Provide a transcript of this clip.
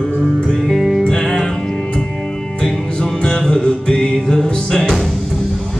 Now, things will never be the same.